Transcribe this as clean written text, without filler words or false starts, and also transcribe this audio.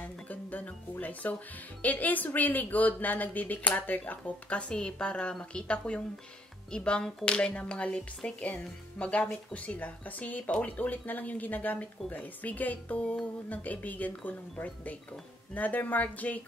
Ganda ng kulay. So, it is really good na nagde-declutter ako kasi para makita ko yung ibang kulay ng mga lipstick and magamit ko sila. Kasi paulit-ulit na lang yung ginagamit ko, guys. Bigay ito ng kaibigan ko nung birthday ko. Another Marc Jacobs.